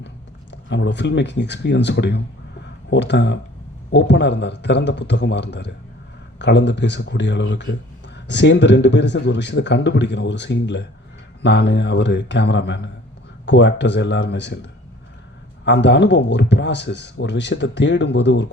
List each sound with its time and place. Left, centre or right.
0.5 s a man's voice: left